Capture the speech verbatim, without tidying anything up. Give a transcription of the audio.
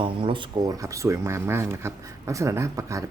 ของ Rose Gold ครับสวยมากมากนะครับ ลักษณะด้ามปากกาจะ